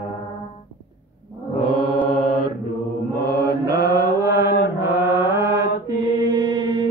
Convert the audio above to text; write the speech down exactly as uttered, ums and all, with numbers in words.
Merdu menawan hati.